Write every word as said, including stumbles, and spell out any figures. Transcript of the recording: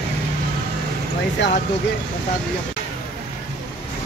वहीं से हाथ धो के प्रसाद लिया।